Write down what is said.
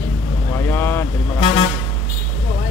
So, ayan, terima kasih.